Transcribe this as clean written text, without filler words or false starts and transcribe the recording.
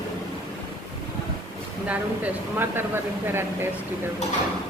দারুণ টেস্ট, মাতার বাড়ির প্যারার টেস্ট এটার মধ্যে।